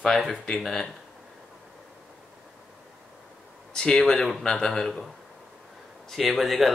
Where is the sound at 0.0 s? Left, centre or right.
Centre.